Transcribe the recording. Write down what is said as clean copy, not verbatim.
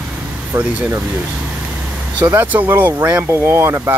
for these interviews. So that's a little ramble on about